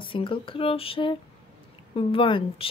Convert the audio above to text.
Single crochet, 1.